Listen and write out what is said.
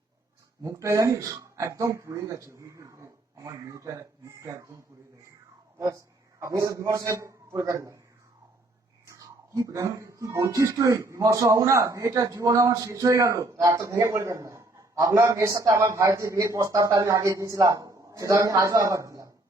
মুখটা জানিস একদম পুড়ে গেছে, বুঝলি? আমার মেয়েটার মুখটা একদম পুড়ে গেছে। ব্যাস, আপনি তো বিমর্ষ হয়ে পড়বেন না। কি কেন, কি বলছিস তুই? বিমর্ষ হবো না? মেয়েটার জীবন আমার শেষ হয়ে গেল। এত ভেঙে পড়বেন না। আপনার মেয়ের সাথে আমার ভাইয়ের যে বিয়ের প্রস্তাবটা আমি আগে দিয়েছিলাম, সেটা আমি আজও আবার দিলাম।